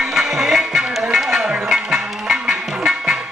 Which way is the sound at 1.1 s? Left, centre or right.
Centre.